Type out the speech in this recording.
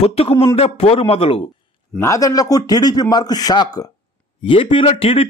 పొత్తుకు ముందే పోరు మొదలు. నాదెండ్లకు TDP mark shock. ఏపీలో టీడీపీ.